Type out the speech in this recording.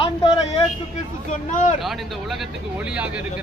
ஆண்டவராய் இயேசு கிறிஸ்து சொன்னார், நான் இந்த உலகத்துக்கு ஒளியாக இருக்கிறேன்.